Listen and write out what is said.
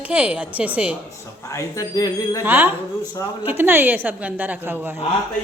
रखे अच्छे से। सफाई तो डेली। हाँ? झाड़ू सब। कितना ये सब गंदा रखा हुआ है। हाँ तो।